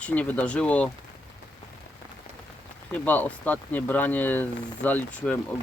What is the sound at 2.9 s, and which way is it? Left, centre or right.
Speech, centre.